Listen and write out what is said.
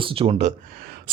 കൊണ്ട്.